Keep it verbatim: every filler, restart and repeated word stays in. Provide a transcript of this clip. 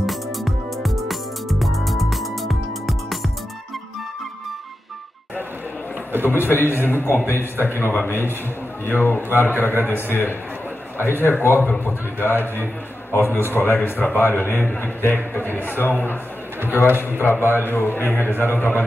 Eu estou muito feliz e muito contente de estar aqui novamente. E eu, claro, quero agradecer à Rede Record pela oportunidade, aos meus colegas de trabalho, elenco, equipe técnica, direção, porque eu acho que um trabalho bem realizado é um trabalho